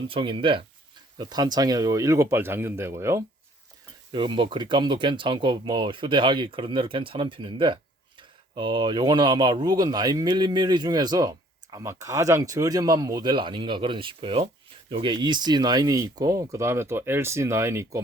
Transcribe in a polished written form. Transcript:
권총인데 탄창에 요 7발 장전되고요. 이거 뭐 그립감도 괜찮고 뭐 휴대하기 그런 대로 괜찮은 편인데 요거는 아마 루거 9mm 중에서 아마 가장 저렴한 모델 아닌가 그런 싶어요. 요게 EC9이 있고 그 다음에 또 LC9 있고.